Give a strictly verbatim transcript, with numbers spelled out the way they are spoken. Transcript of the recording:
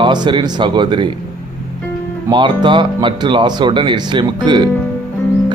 லாசரின் சகோதரி. மார்த்தா மற்றும் லாசருடன் எருசலேமுக்கு.